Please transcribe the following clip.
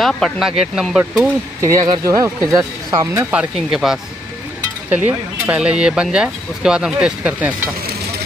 Patna gate number 2 चिड़ियाघर जो है उसके जस्ट सामने पार्किंग के पास। चलिए पहले ये बन जाए, उसके बाद हम टेस्ट करते हैं इसका।